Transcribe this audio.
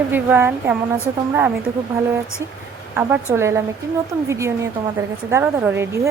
Everyone, কেমন আছো তোমরা? আমি তো খুব ভালো আছি। আবার চলে এলাম একটি নতুন ভিডিও নিয়ে তোমাদের কাছে। দাঁড়াও দাঁড়াও, রেডি হয়ে।